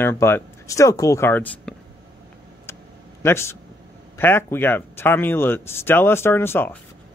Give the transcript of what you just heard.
There, but still cool cards. Next pack, we got Tommy LaStella starting us off.